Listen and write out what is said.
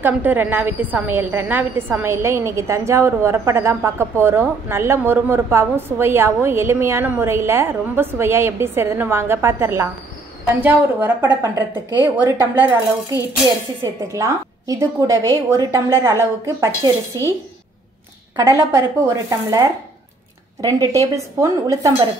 Welcome to Renna வீட்டு சமையல். ரென்னா வீட்டு சமையலில் இன்றைக்கி தஞ்சாவூர் உரப்படை தான் பார்க்க போகிறோம். நல்ல மொறுமொறுப்பாகவும் சுவையாகவும் எளிமையான முறையில் ரொம்ப சுவையாக எப்படி செய்கிறதுன்னு வாங்க பார்த்துடலாம். தஞ்சாவூர் உரப்படை பண்ணுறதுக்கு ஒரு டம்ளர் அளவுக்கு இட்லி அரிசி சேர்த்துக்கலாம். இது கூடவே ஒரு டம்ளர் அளவுக்கு பச்சரிசி, கடலைப்பருப்பு ஒரு tumbler, 2 table spoon உளுத்தம்பருப்பு.